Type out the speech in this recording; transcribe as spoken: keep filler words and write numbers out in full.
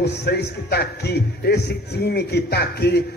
Vocês que tá aqui, esse time que tá aqui.